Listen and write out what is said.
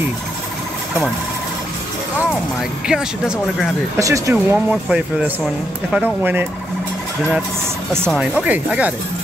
Come on. Oh my gosh, it doesn't want to grab it. Let's just do one more play for this one. If I don't win it, then that's a sign. Okay, I got it.